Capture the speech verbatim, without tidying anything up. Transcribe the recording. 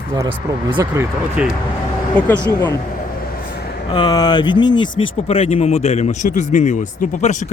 Зараз спробуємо. Закрито. Окей. Покажу вам а, відмінність між попередніми моделями. Що тут змінилось? Ну, по-перше,